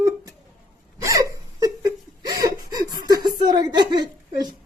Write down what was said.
149.